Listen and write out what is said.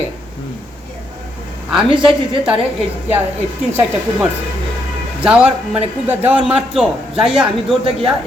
আমি চাইছি যে তারে এই 3-4টা কূপ মারছে, যাওয়ার মানে কূপ দেওয়ার মাত্র যাইয়া আমি দৌড়তে গিয়া।